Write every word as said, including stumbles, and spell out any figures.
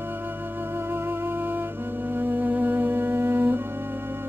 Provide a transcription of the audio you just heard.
(no speech)